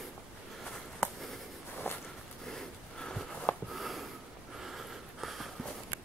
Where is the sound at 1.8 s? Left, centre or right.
Left.